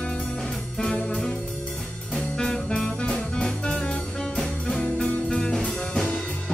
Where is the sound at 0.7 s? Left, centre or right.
Centre.